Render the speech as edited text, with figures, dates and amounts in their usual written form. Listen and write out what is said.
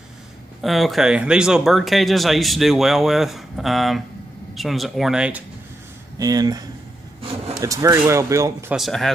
Okay, these little bird cages I used to do well with. This one's ornate, and it's very well built. Plus it has